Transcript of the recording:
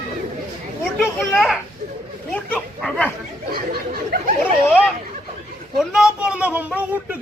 வீட்டுக்குள்ள வீட்டு ஒரு பொண்ணா பிறந்த பொம்பளை வீட்டுக்கு.